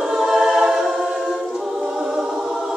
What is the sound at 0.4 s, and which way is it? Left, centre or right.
Choir, centre.